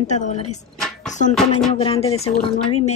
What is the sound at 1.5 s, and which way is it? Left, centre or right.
Speech, left.